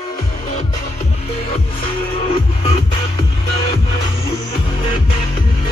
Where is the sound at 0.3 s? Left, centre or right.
Centre.